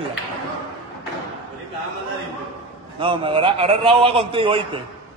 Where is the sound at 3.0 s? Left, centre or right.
Centre.